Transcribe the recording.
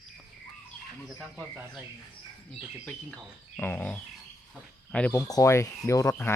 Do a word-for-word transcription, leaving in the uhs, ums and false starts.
อันนี้ก็ทำความสะอาดไว้นี่ก็จะไปกินเขาว อ๋อ เดี๋ยวผมคอย เดี๋ยวรถหาย